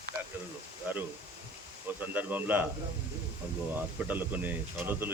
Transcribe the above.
డాక్టర్లు గారు ఓ సందర్భంలో మాకు హాస్పిటల్లో కొన్ని సవలతులు.